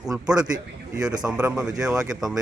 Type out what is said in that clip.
ഉൾപ്പെടുത്തി ഈ ഒരു സംരംഭം വിജയമാക്കി തന്ന.